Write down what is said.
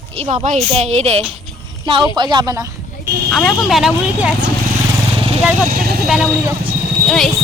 এই বাবা, এটা এই রে না, ও যাবে না। আমি এখন বেনামুড়িতে আছি, দিদার ঘর থেকে বেনামুড়ি যাচ্ছি।